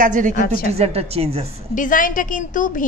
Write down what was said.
কাজেরই কিন্তু ডিজাইনটা চেঞ্জ আছে, ডিজাইনটা কিন্তু।